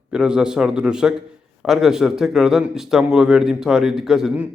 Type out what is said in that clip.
Biraz daha sardırırsak. Arkadaşlar, tekrardan İstanbul'a verdiğim tarihe dikkat edin.